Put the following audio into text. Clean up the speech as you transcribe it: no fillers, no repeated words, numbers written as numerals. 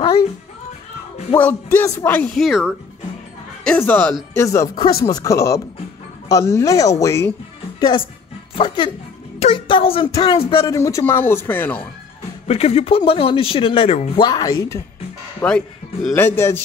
Right? Well, this right here is a Christmas club, a layaway that's fucking 3,000 times better than what your mama was paying on. But if you put money on this shit and let it ride, right? Let that